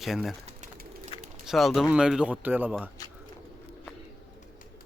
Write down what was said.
Kendin. Saldığımın mevlüdü okuttu yala bana.